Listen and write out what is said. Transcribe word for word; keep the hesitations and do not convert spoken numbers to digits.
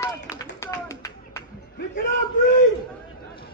Pick it up, Green!